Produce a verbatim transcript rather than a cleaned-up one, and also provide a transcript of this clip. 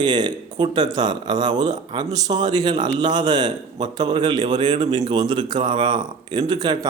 கூட்டத்தார், அதாவது அன்சாரிகள் அல்லாத மற்றவர்கள் எவரேனும் இங்கு வந்திருக்கிறாரா என்று கேட்டார்.